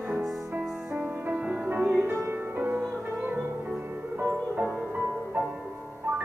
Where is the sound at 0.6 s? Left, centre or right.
Centre.